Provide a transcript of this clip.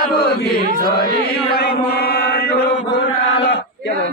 बोकी छोरी।